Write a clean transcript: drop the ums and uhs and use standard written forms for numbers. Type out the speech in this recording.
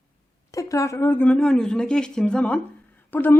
Tekrar örgümün ön yüzüne geçtiğim zaman burada